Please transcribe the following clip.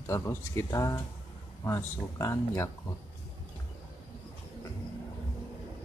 Terus kita masukkan Yakult.